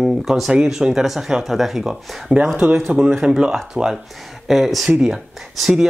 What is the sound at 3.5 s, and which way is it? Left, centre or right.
Speech, centre.